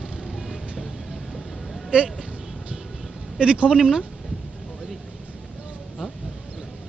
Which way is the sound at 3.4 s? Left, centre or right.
Right.